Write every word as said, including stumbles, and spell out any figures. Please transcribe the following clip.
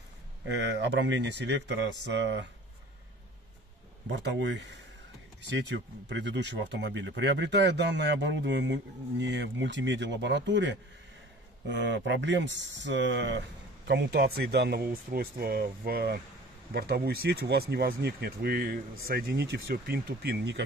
Э, обрамление селектора с бортовой сетью предыдущего автомобиля. Приобретая данное оборудование в мультимедиа лаборатории, э, проблем с э, коммутацией данного устройства в бортовую сеть у вас не возникнет. Вы соедините все pin-to-pin, никаких.